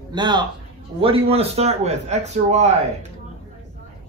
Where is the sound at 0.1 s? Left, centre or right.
Centre.